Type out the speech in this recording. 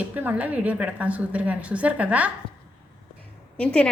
చెప్పి మళ్ళీ వీడియో పెడతాను, చూద్దరు కానీ. చూసారు కదా, ఇంతేనా.